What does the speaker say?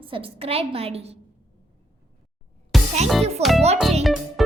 Subscribe ಮಾಡಿ. Thank you for watching.